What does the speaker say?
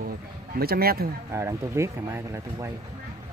Mấy trăm mét thôi. À, đặng tôi biết ngày mai là tôi quay.